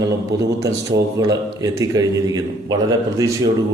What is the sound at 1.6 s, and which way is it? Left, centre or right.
A man's voice, centre.